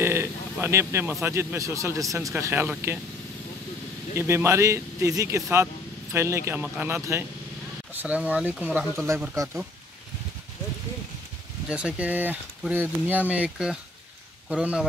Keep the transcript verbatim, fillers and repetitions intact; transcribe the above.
अपने अपने मसाजिद में सोशल डिस्टेंस का ख्याल रखें। ये बीमारी तेज़ी के साथ फैलने के अमकानात हैं। अस्सलाम वालेकुम वरहमतुल्लाहि वबरकातुहू। जैसे कि पूरे दुनिया में एक कोरोना।